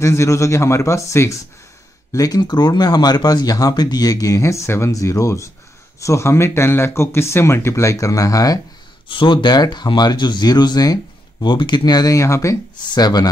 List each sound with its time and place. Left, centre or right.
0.0 s speech: left
2.1 s speech: left
9.1 s speech: left
12.9 s speech: left